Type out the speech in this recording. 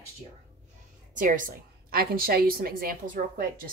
Next year. Seriously. I can show you some examples real quick just